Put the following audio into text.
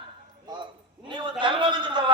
నీవు ధర్మం.